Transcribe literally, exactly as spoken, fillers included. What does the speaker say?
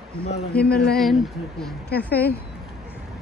Himalayan Cafe.